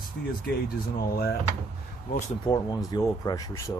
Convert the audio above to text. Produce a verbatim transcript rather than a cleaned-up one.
These gauges and all that. The most important one is the oil pressure, so.